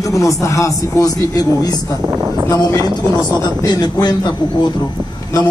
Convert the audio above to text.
Ku nos ta hasi kos di egoista, na momento ku nos no ta tene kuenta ku otro, na.